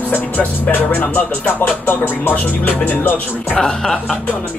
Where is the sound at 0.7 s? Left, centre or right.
Left.